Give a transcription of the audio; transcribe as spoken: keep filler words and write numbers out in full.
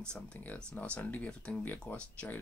Something else. Now suddenly we have to think we are God's child.